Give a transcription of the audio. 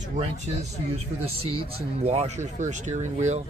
Wrenches used for the seats and washers for a steering wheel.